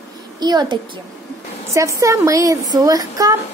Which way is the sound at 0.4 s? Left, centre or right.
Centre.